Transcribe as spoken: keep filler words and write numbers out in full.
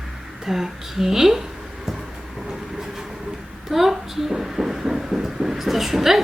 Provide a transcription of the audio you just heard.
Taki. Taki. Stasiu, daj.